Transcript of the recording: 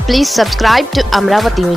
Please subscribe to Amravati.